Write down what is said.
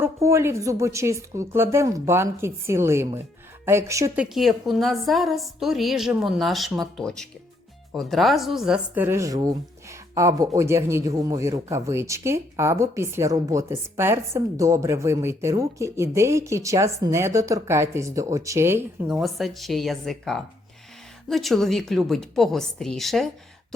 Проколів зубочисткою кладемо в банки цілими. А якщо такі, як у нас зараз, то ріжемо на шматочки. Одразу застережу. Або одягніть гумові рукавички, або після роботи з перцем добре вимийте руки і деякий час не доторкайтесь до очей, носа чи язика. Ну, чоловік любить погостріше.